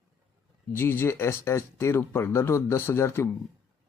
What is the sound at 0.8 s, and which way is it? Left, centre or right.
Speech, left.